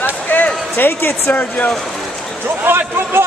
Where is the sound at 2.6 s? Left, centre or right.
Right.